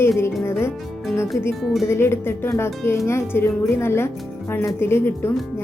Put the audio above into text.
ചെയ്തിരിക്കുന്നത്. നിങ്ങൾക്ക് ഇത് കൂടുതൽ എടുത്തിട്ട് ഉണ്ടാക്കി കഴിഞ്ഞാൽ ഇച്ചിരിയും കൂടി നല്ല വണ്ണത്തിൽ കിട്ടും.